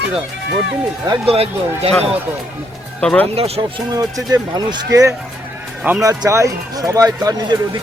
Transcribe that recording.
Vote দিলি? একদম একদম জায়গা মতো। তারপরে আমরা সবসময় হচ্ছে যে মানুষকে আমরা চাই সবাই তার নিজের অধিকার।